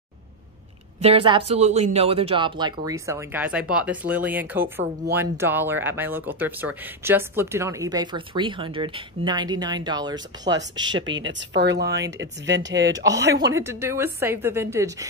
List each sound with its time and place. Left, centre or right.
1.0 s speech: centre
11.1 s speech: right
12.9 s speech: centre